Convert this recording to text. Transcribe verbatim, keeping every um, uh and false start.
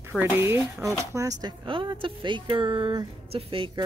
Pretty. Oh, it's plastic. Oh, it's a faker. It's a faker.